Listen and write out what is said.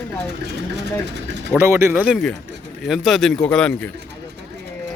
ఒకట కొట్టినరా దీనికి? ఎంత దీనికి ఒకదానికి?